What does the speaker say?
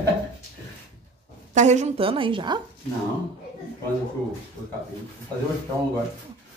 Tá rejuntando aí já? Não, quando pro capim. Vou fazer o chão agora.